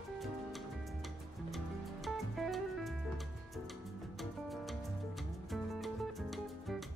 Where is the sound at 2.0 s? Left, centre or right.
Centre.